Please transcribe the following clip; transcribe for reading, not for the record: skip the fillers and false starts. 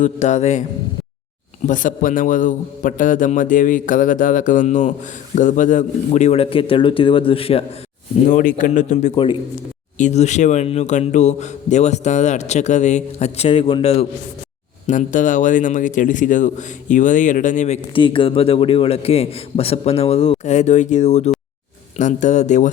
ಇರುತ್ತಾರೆ. ಬಸಪ್ಪನವರು ಪಟ್ಟದಮ್ಮದೇವಿ ಕರಗಧಾರಕರನ್ನು ಗರ್ಭದ ಗುಡಿ ಒಳಕ್ಕೆ ತಳ್ಳುತ್ತಿರುವ ದೃಶ್ಯ ನೋಡಿ ಕಣ್ಣು ತುಂಬಿಕೊಳ್ಳಿ. ಈ ದೃಶ್ಯವನ್ನು ಕಂಡು ದೇವಸ್ಥಾನದ ಅರ್ಚಕರೇ ಅಚ್ಚರಿಗೊಂಡರು. ನಂತರ ಅವರೇ ನಮಗೆ ತಿಳಿಸಿದರು, ಇವರೇ ಎರಡನೇ ವ್ಯಕ್ತಿ ಗರ್ಭದ ಗುಡಿ ಒಳಕ್ಕೆ ಬಸಪ್ಪನವರು ಕರೆದೊಯ್ದಿರುವುದು. ನಂತರ.